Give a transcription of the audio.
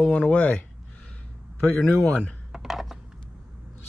One away. Put your new one.